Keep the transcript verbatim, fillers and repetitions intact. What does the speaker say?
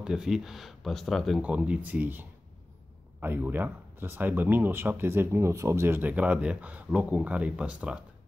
Fi păstrat în condiții aiurea, trebuie să aibă minus șaptezeci, minus optzeci de grade locul în care e păstrat.